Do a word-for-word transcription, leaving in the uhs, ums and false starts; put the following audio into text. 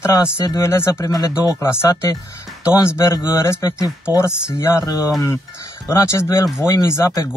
Se duelează primele două clasate, Tonsberg respectiv Pors, iar în acest duel voi miza pe